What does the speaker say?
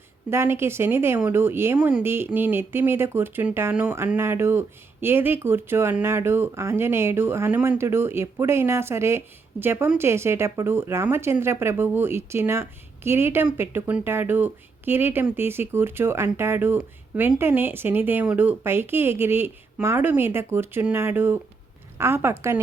దానికి శనిదేవుడు ఏముంది, నీ నెత్తి మీద కూర్చుంటాను అన్నాడు. ఏది కూర్చో అన్నాడు. ఆంజనేయుడు హనుమంతుడు ఎప్పుడైనా సరే జపం చేసేటప్పుడు రామచంద్ర ప్రభువు ఇచ్చిన కిరీటం పెట్టుకుంటాడు. కిరీటం తీసి కూర్చో అంటాడు. వెంటనే శనిదేవుడు పైకి ఎగిరి మాడు మీద కూర్చున్నాడు. ఆ పక్కనే.